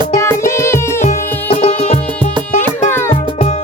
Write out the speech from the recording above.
ডালি।